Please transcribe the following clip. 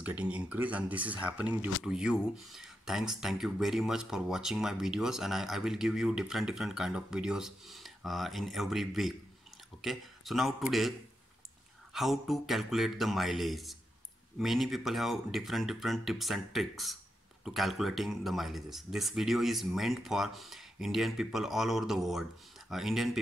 Getting increased, and this is happening due to you. Thank you very much for watching my videos, and I will give you different, different kind of videos in every week. Okay, so now today, how to calculate the mileage. Many people have different, different tips and tricks to calculating the mileages. This video is meant for Indian people all over the world. Indian